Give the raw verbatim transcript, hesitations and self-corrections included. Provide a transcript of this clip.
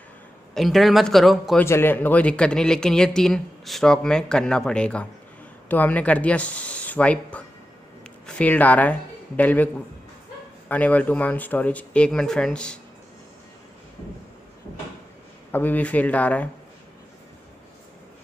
Internal मत करो, कोई चले कोई दिक्कत नहीं, लेकिन ये तीन स्ट्रोक में करना पड़ेगा। तो हमने कर दिया स्वाइप, फील्ड आ रहा है, Dalvik unable to mount storage. एक मिनट फ्रेंड्स, अभी भी फील्ड आ रहा है।